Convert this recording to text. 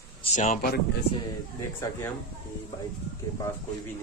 यहाँ पर ऐसे देख सके हम कि बाइक के पास कोई भी नहीं।